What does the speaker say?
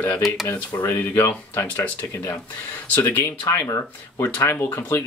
Have 8 minutes, we're ready to go. Time starts ticking down. So the game timer, where time will completely